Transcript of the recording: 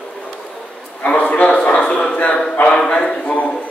ଆମର ସଡ଼କ ସୁରକ୍ଷା ପାଳନ ପାଇଁ ମୁଁ।